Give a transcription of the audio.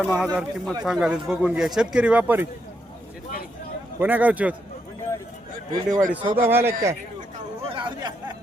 हजार किंमत सांगायला, बघून घ्या. शेतकरी, व्यापारी? कोण्या गावचे होत? गुंडेवाडी. सौदा व्हायला काय?